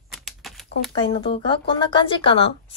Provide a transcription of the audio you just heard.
今回の動画はこんな感じかな。